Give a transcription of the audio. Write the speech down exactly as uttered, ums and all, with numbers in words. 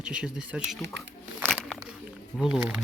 Чи шістдесят штук. Вологий.